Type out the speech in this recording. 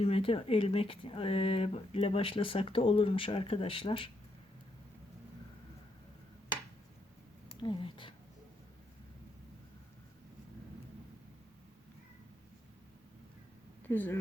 İlmek ile başlasak da olurmuş arkadaşlar. Evet. Düz.